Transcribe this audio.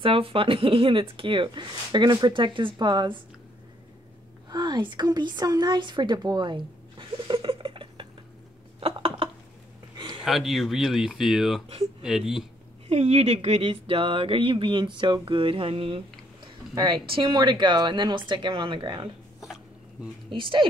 So funny and it's cute. They're gonna protect his paws. Oh, it's gonna be so nice for the boy. How do you really feel, Eddie? Are you the goodest dog? Are you being so good, honey? All right, two more to go, and then we'll stick him on the ground. You stay.